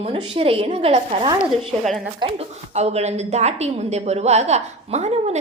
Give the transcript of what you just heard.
ಮನುಷ್ಯರ ಹೆಣಗಳ ಕರಾಳ ದೃಶ್ಯಗಳನ್ನು ಕಂಡು ಅವುಗಳನ್ನು ದಾಟಿ ಮುಂದೆ ಬರುವಾಗ ಮಾನವನ.